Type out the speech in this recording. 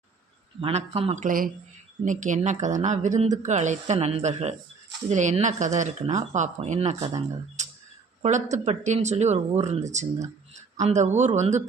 வணக்கம் மக்களே. இன்றைக்கி என்ன கதைனா, விருந்துக்கு அழைத்த நண்பர்கள். இதில் என்ன கதை இருக்குன்னா பார்ப்போம். என்ன கதைங்க. குளத்துப்பட்டின்னு சொல்லி ஒரு ஊர் இருந்துச்சுங்க. அந்த ஊர் வந்து